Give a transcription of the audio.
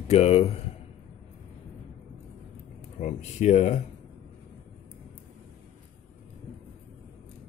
Go from here.